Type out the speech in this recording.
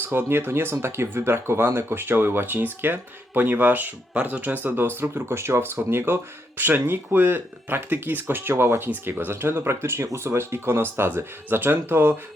Wschodnie to nie są takie wybrakowane kościoły łacińskie, ponieważ bardzo często do struktur kościoła wschodniego przenikły praktyki z kościoła łacińskiego. Zaczęto praktycznie usuwać ikonostazy, zaczęto